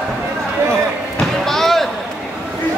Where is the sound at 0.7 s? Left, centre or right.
Centre.